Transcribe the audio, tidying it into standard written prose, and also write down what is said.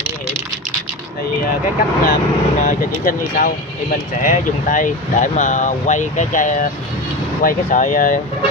Nguy hiểm. Thì cái cách làm chai thủy sinh như sau, thì mình sẽ dùng tay để mà quay cái chai, quay cái sợi.